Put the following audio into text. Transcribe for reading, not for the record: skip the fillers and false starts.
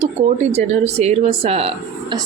ಕೋಟಿ ಜನರು ಸೇರುವ.